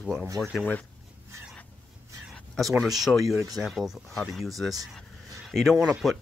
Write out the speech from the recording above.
What I'm working with. I just want to show you an example of how to use this. You don't want to put